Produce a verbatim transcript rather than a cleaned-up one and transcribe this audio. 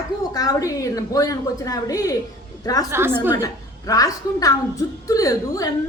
ఒక ఆవిడ భోజనానికి వచ్చిన ఆవిడ రాసుకుంది అనమాట. రాసుకుంటే ఆమె జుట్టు లేదు.